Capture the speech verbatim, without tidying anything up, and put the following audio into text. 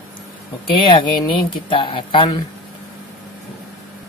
Oke, hari ini kita akan